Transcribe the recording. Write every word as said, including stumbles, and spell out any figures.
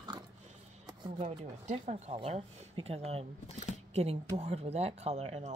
And go do a different color because I'm getting bored with that color, and I'll